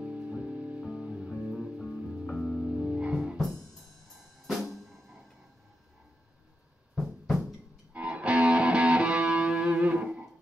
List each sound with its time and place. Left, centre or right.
0.0 s music: centre
3.3 s music: centre
4.5 s drum kit: centre
7.0 s music: centre
7.9 s music: centre